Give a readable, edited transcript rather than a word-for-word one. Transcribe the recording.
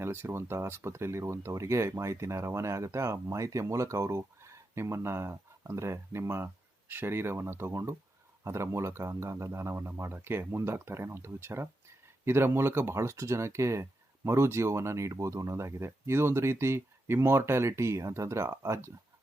ನೆಲೆಸಿರುವಂಥ ಆಸ್ಪತ್ರೆಯಲ್ಲಿರುವಂಥವರಿಗೆ ಮಾಹಿತಿನ ರವಾನೆ ಆಗುತ್ತೆ. ಆ ಮಾಹಿತಿಯ ಮೂಲಕ ಅವರು ನಿಮ್ಮನ್ನು, ಅಂದರೆ ನಿಮ್ಮ ಶರೀರವನ್ನು ತಗೊಂಡು ಅದರ ಮೂಲಕ ಅಂಗಾಂಗ ದಾನವನ್ನು ಮಾಡೋಕ್ಕೆ ಮುಂದಾಗ್ತಾರೆ ಅನ್ನುವಂಥ ವಿಚಾರ. ಇದರ ಮೂಲಕ ಬಹಳಷ್ಟು ಜನಕ್ಕೆ ಮರುಜೀವವನ್ನು ನೀಡ್ಬೋದು ಅನ್ನೋದಾಗಿದೆ. ಇದು ಒಂದು ರೀತಿ ಇಮ್ಮಾರ್ಟ್ಯಾಲಿಟಿ ಅಂತಂದರೆ.